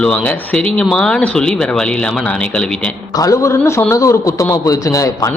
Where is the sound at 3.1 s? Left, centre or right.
Left.